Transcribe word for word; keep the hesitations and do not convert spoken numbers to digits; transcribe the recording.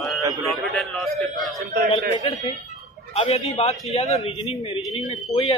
Profit and loss के थोड़ा simple calculated थे। अब यदि बात की जाए तो रीजनिंग में रीजनिंग में कोई।